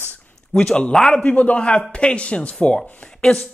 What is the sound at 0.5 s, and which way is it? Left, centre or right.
Speech, left.